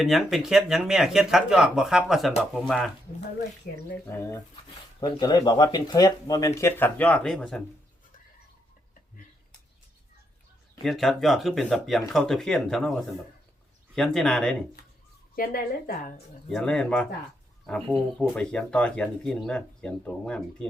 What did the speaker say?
เป็นหยังเป็นเคล็ดหยังแม่เคล็ดขัดยอกบ่ครับว่าซั่นดอกผมว่า ผมพารวยเขียนเลย เออเพิ่นก็เลยบอกว่าเป็นเคล็ดบ่แม่นเคล็ดขัดยอกเด้ว่าซั่นเคล็ดขัดยอกคือเป็นตะเปียงเข้าตะเพียนเท่านั้นว่าซั่นดอกเขียนที่หน้าได้นี่ เขียนได้เลยจ้ะ เขียนเลยเห็นบ่ จ้ะ ผู้ไปเขียนต่อเขียนอีกที่หนึงนะเขียนตัวงามอีกที่